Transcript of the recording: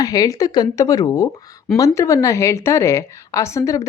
ಹೇಳ್ತಕ್ಕಂಥವರು ಮಂತ್ರವನ್ನು ಹೇಳ್ತಾರೆ. ಆ ಸಂದರ್ಭದಲ್ಲಿ.